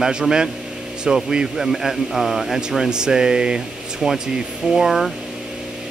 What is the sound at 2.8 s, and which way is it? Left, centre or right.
Speech, right.